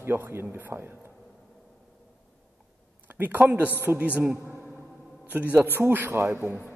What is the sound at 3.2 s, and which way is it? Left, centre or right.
A man's voice, right.